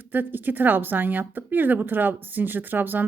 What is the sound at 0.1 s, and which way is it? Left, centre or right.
Speech, right.